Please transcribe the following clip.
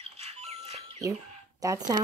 You. That sound.